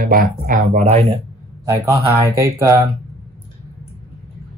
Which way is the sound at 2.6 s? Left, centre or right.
Centre.